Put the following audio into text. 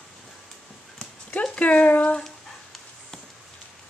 Good girl.